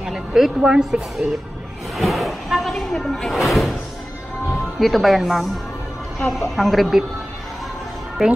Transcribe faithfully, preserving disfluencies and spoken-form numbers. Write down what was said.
eight one six eight. Ah, patingin niyo po ng item. Dito ba yan, ma'am? Opo. Hungry Beef. Thank